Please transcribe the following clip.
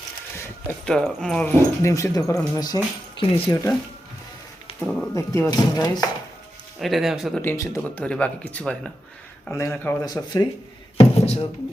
একটা আমার ডিম সিদ্ধ করার মেশিন কিনেছি ওটা, তো দেখতেই পাচ্ছেন গাইস, এটা দিয়ে আমি শুধু ডিম সিদ্ধ করতে পারি, বাকি কিচ্ছু পারি না। আমাদের এখানে খাওয়া দাওয়া সব ফ্রি, শুধু।